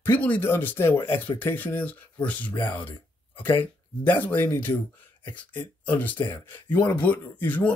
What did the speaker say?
People need to understand what expectation is versus reality. Okay? That's what they need to understand. If you want